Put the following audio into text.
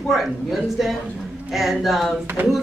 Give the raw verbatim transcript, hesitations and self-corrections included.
Important, you understand? And, um, and who